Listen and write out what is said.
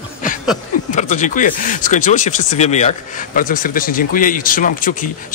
Bardzo dziękuję. Skończyło się, wszyscy wiemy jak. Bardzo serdecznie dziękuję i trzymam kciuki.